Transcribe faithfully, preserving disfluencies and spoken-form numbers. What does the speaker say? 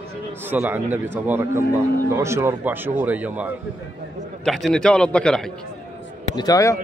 الصلاة على النبي تبارك الله. العشر أربع شهور يا جماعة. تحت النتاية ولا الذكر حق؟ نتاية؟